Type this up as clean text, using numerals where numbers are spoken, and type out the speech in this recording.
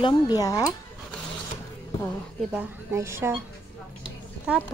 Columbia. Oh, diba? Nice siya. Tapos,